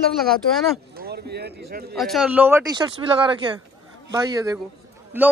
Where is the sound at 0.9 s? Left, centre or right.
Right.